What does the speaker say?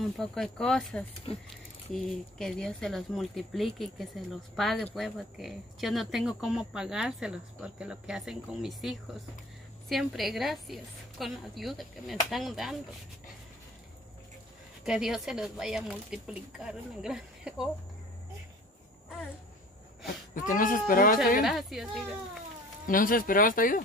Un poco de cosas y que Dios se los multiplique y que se los pague, pues, porque yo no tengo cómo pagárselos, porque lo que hacen con mis hijos, siempre gracias con la ayuda que me están dando. Que Dios se los vaya a multiplicar en el grande obra. ¿Usted no se esperaba esta Muchas ayuda? gracias, diga. ¿No se esperaba esta ayuda?